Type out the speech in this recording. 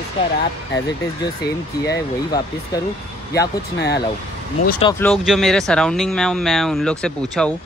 इसका rap as it is जो same किया है वही वापस करूँ या कुछ नया लाऊँ। मोस्ट ऑफ लोग जो मेरे सराउंडिंग में हूँ, मैं उन लोग से पूछा हूँ।